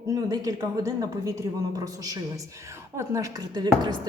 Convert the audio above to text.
Ну, декілька годин на повітрі воно просушилось. От наш.